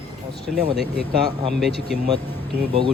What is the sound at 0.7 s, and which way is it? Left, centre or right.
Speech, left.